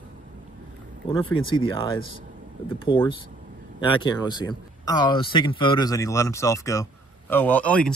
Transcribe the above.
I wonder if we can see the eyes, the pores. Nah, I can't really see him. Oh, I was taking photos and he let himself go. Oh, well, oh, you can